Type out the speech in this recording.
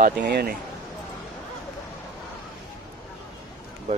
Ngayon eh.